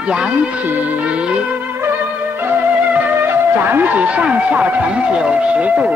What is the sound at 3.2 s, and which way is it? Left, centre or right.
Speech, right.